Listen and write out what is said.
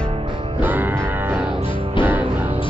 (no speech)